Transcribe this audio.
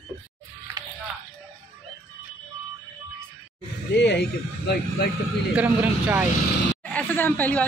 ले यही के बैठ बैठ के पी ले। गरम गरम चाय। ऐसा तो हम पहली बार।